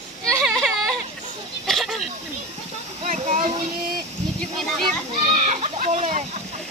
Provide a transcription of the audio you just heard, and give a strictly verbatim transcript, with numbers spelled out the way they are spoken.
Woi, kau ni ngintip-ngintip. Tak boleh.